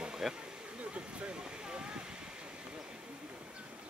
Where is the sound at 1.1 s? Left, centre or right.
Right.